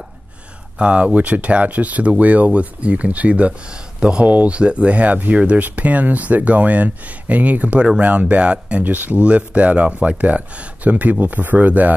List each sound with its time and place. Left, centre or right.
0.7 s speech: right